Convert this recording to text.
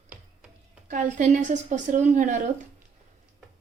कालथ्याने असंच पसरवून घेणार आहोत.